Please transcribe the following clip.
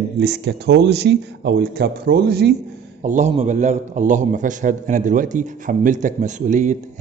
ال scatology أو ال coprology. اللهم بلغت اللهم فاشهد. أنا دلوقتي حملتك مسؤولية.